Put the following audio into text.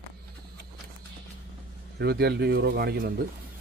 74 euro കാണിക്കുന്നുണ്ട്.